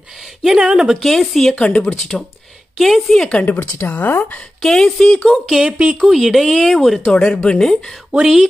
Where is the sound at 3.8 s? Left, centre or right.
Left.